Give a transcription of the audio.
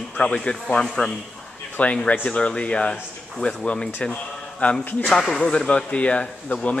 Probably good form from playing regularly with Wilmington. Can you talk a little bit about the Wilmington?